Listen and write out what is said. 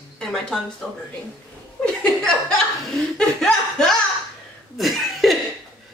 And my tongue's still hurting.